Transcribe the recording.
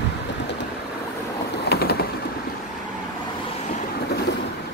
(no speech)